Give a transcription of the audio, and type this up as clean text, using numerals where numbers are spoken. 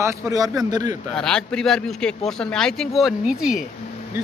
राज परिवार भी अंदर ही रहता है। राज परिवार भी उसके एक पोर्शन में, I think वो निजी है।